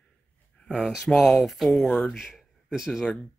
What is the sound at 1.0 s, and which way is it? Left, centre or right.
Speech, centre.